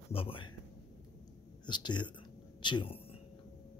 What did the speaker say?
Bye bye. Stay tuned.